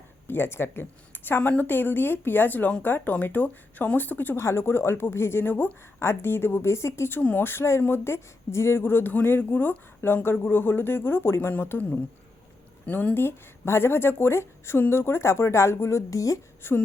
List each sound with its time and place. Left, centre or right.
0.3 s speech: left
4.4 s a woman's voice: left
7.2 s speech: left
7.4 s a woman's voice: left
12.8 s speech: left
13.1 s a woman's voice: left
16.6 s speech: left